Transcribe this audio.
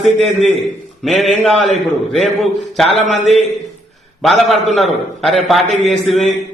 పరిస్థితి ఏంది? మేమేం కావాలి ఇప్పుడు? రేపు చాలా మంది బాధపడుతున్నారు, అరే పార్టీకి చేస్తే.